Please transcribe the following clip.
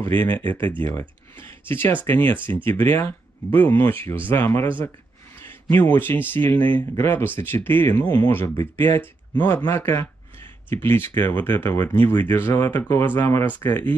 Время это делать. Сейчас конец сентября, был ночью заморозок, не очень сильный, градуса 4, ну, может быть 5, но однако тепличка вот эта вот не выдержала такого заморозка, и